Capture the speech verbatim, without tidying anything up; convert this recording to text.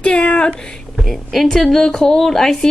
Down into the cold icy.